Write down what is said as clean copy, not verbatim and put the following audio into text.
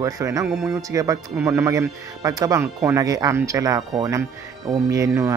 Ahlukahlukene. Nangomunye uthi-ke noma-ke bacabanga khona-ke amtshela khona umyeni.